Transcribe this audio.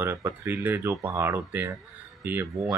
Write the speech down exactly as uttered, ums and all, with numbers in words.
और पथरीले जो पहाड़ होते हैं ये वो।